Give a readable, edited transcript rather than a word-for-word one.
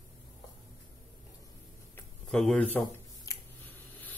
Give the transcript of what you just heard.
Как говорится,